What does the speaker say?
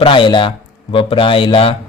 વપરાયેલા.